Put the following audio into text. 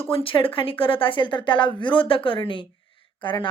कोण छेडखानी करत असेल तर त्याला विरोध करणे, कारण.